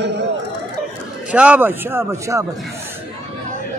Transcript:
शाबाश शाबाश शाबाश।